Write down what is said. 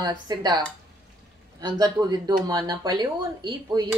Всегда готовит дома Наполеон, и по ее